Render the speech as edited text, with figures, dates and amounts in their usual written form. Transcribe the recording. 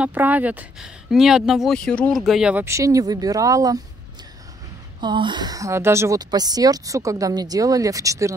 Направят. Ни одного хирурга я вообще не выбирала. Даже вот по сердцу, когда мне делали в 14.